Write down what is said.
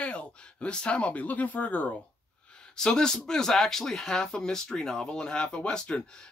And this time I'll be looking for a girl. So this is actually half a mystery novel and half a Western.